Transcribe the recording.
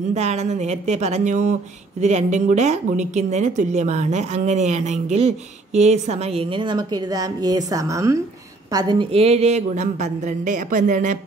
എന്താണെന്ന് നേരത്തെ പറഞ്ഞു. ഇത് രണ്ടും കൂടെ ഗുണിക്കുന്നതിന് തുല്യമാണ്. അങ്ങനെയാണെങ്കിൽ എ സമം എങ്ങനെ നമുക്ക് എഴുതാം? എ സമം 17 ഗുണം 12. അപ്പോൾ എന്താണ്?